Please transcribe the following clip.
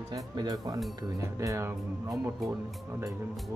Bây giờ các bạn thử nhé, đây là nó 1V, nó đẩy lên 1V.